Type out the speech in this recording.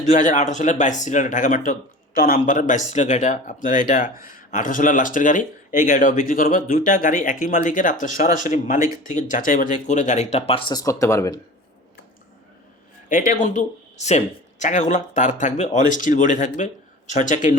2018 সালের 22 serial, Dhaka metro ট নাম্বারের 22 সিরিয়াল গাড়িটা আপনারা, এটা 18 সালের লাস্টের গাড়ি, এই গাড়িটাও বিক্রি করবো। দুইটা গাড়ি একই মালিকের, আপনার সরাসরি মালিক থেকে যাচাই বাছাই করে গাড়িটা পারচেস করতে পারবেন। এটা কিন্তু সেম চাকাগুলো তার থাকবে, all steel body থাকবে, ছয় চাকায়।